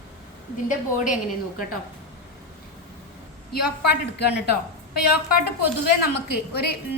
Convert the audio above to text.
ഇതിന്റെ ബോഡി എങ്ങനെയാണ് നോക്കട്ടോ. യോക്ക് പാർട്ട് എടുക്കുകയാണ് കേട്ടോ. അപ്പോൾ യോക്ക് പാർട്ട് പൊതുവേ നമുക്ക് ഒരു